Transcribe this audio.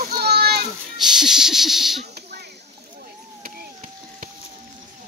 Shh.